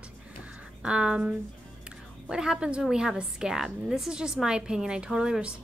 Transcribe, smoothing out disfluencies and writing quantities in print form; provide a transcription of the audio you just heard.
What happens when we have a scab? And this is just my opinion. I totally